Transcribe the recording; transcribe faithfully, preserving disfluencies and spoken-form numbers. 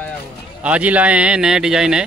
आज ही लाए हैं, नया डिजाइन है।